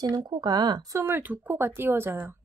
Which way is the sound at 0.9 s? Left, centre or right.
Right.